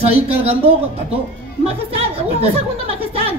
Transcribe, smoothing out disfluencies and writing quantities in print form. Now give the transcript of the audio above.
Ahí cargando, tato. Majestad, un segundo, majestad.